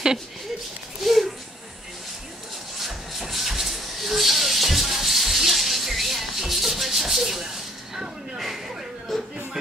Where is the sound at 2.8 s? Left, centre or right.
Centre.